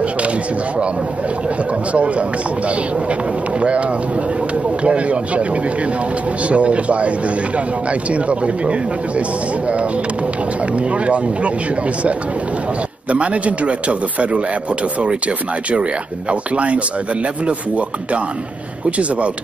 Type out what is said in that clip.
Assurances from the consultants that were clearly on schedule. So by the 19th of April, this new runway should be set. The managing director of the Federal Airport Authority of Nigeria outlines the level of work done, which is about